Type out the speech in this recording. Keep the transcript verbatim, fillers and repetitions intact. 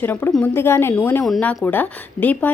వచ్చినప్పుడు ముందుగానే నూనె ఉన్నా కూడా దీపాన్ని.